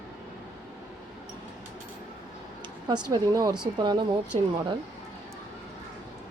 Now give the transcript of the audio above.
First பார்த்திங்கன்னா ஒரு சூப்பரான mop chain model.